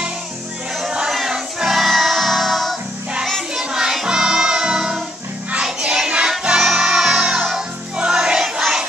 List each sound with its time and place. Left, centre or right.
0.9 s music: centre